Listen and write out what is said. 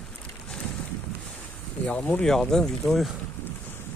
Yağmur yağdı. Videoyu.